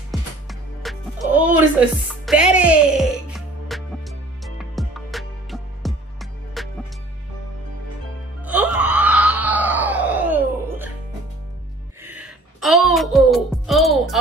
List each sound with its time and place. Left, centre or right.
0.1 s music: centre
8.5 s wail: centre
12.5 s music: centre